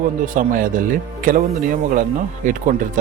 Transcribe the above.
ಒಂದು ಸಮಯದಲ್ಲಿ ಕೆಲವೊಂದು ನಿಯಮಗಳನ್ನು ಇಟ್ಕೊಂಡಿರ್ತಾರೆ.